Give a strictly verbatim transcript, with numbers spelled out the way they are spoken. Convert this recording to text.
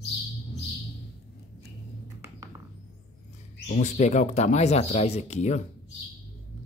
Vamos pegar o que tá mais atrás aqui, ó.